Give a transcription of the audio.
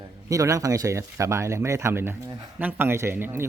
นี่เรานั่งฟังเฉยๆนะสบายเลยไม่ได้ทำเลยนะ นั่งฟังเฉยๆเนี่ยนี่